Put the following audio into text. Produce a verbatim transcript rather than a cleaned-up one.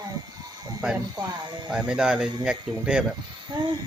ผมไป เดือนกว่าเลย ไปไม่ได้เลยแงกอยู่กรุงเทพอะ เออ